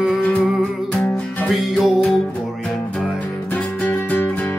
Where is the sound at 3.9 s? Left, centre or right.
Left.